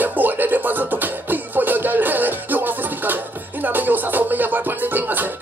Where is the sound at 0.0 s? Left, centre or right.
Right.